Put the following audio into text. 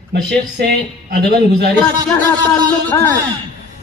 मैं शेख से अदबन गुजारिश गहरा ताल्लुक है।